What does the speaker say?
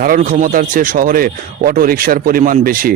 ধারণ ক্ষমতার চেয়ে শহরে অটোরিকশার পরিমাণ বেশি।